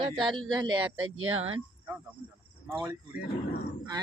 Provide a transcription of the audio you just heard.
चालू झाले आता जेवण. मावळी.